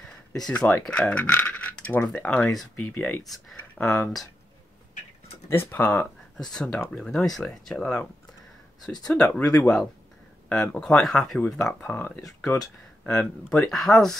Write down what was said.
This is like one of the eyes of BB-8, and this part has turned out really nicely. Check that out. So it's turned out really well. I'm quite happy with that part. It's good, but it has